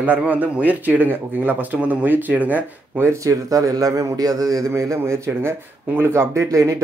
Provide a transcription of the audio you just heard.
எல்லாருமே வந்து முயற்சி எடுங்க, ஓகேங்களா? ஃபஸ்ட்டு வந்து முயற்சி எடுங்க. முயற்சி எடுத்தால் எல்லாமே முடியாதது எதுவுமே இல்லை. முயற்சி எடுங்க. உங்களுக்கு அப்டேட்டில் எனி.